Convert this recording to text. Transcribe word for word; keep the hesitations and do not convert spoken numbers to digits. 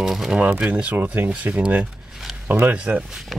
And when I'm doing this sort of thing, sitting there, I've noticed that.